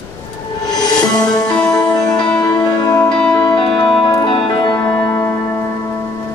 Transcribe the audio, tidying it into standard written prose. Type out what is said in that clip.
(no speech)